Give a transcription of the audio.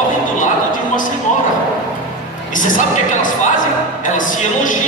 Do lado de uma senhora. E você sabe o que é que elas fazem? Elas se elogiam.